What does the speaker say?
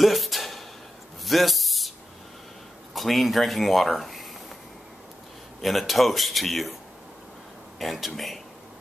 Lift this clean drinking water in a toast to you and to me.